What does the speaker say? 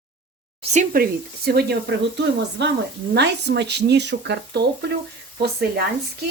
Всім привіт! Сьогодні ми приготуємо з вами найсмачнішу картоплю по-селянськи.